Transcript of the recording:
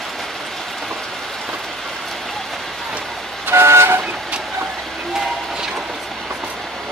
(no speech)